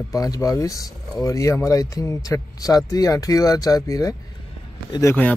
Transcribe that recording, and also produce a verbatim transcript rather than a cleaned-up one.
पाँच बाईस और ये हमारा I think छठ सातवीं आठवीं बार चाय पी रहे हैं। ये देखो यहाँ।